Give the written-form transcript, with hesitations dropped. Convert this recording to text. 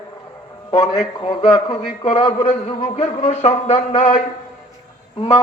অনেক খোঁজাখুঁজি করার পরে যুবকের কোনো সন্ধান নাই। মা।